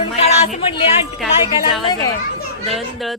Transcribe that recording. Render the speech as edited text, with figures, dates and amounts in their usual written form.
काळा असं म्हणले, आंटी तुला त्या दोघी जावा ऐकायला आलं नाही जावा दळण दळत.